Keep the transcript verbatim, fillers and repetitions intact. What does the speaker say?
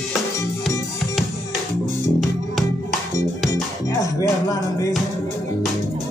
Ja, we have Lana Basin.